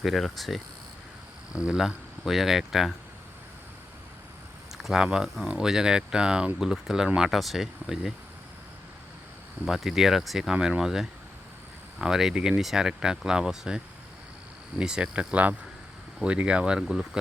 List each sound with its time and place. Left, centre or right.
0.0 s speech: centre
1.5 s speech: centre
4.7 s speech: centre
9.6 s speech: centre